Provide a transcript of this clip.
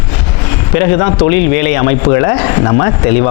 பிறகுதான் தொழில் வேலை அமைப்புகளை நம்ம தெளிவாக.